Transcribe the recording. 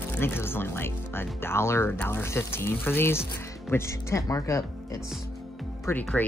I think it was only like $1 or $1.15 for these, which tent markup, it's pretty crazy.